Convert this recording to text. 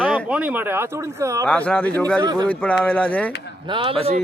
પાણી માટે આ થોડી. વાસણાથી જોગાજી પુરોહિત પણ આવેલા છે. પછી.